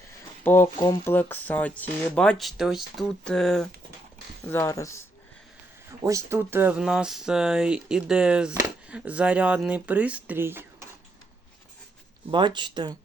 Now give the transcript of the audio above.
По комплексації. Бачите, ось тут зараз. Ось тут в нас іде зарядний пристрій. Бачите?